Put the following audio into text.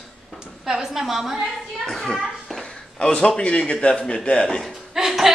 That was my mama. I was hoping you didn't get that from your daddy.